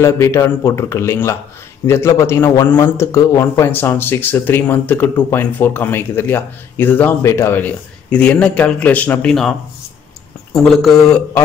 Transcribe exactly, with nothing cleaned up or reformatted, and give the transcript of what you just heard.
பீட்டான்னு போட்டிருக்கு இல்லைங்களா? இந்த இடத்துல பார்த்தீங்கன்னா ஒன் மந்த்துக்கு one point seven six, three மந்த்துக்கு two point four காமிக்குது இல்லையா? இதுதான் பீட்டா வேல்யூ. இது என்ன கேல்குலேஷன் அப்படின்னா உங்களுக்கு.